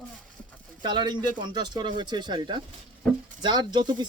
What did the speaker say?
Colouring দিয়ে contrast করা হয়েছে এই শাড়িটা। যার যত পিস।